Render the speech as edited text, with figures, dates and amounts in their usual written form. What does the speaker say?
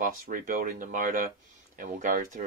Us rebuilding the motor, and we'll go through.